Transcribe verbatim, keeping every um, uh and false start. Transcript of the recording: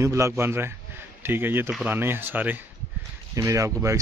New block बन रहा है, ठीक है। ये तो पुराने हैं सारे। ये मेरे आपको बैक।